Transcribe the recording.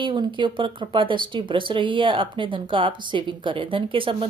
उनके ऊपर कृपा दृष्टि बरस रही है। अपने धन का आप सेविंग करें। धन के संबंध।